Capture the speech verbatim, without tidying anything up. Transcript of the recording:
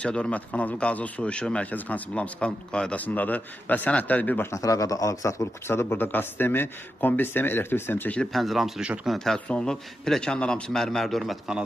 Hörmətli kanalımız, qazı, su, işığı, mərkəzi kondisioner hamısı qaydasındadır və sənədlər birbaşa notarial qaydada alqı-satqı kupçadır. Burada qaz sistemi, kombi sistemi, elektrik sistemi çəkilib, pəncərə hamısı rüşotka ilə təchiz olunub, pilləkənlər hamısı mərmərdir, hörmətli kanalımız.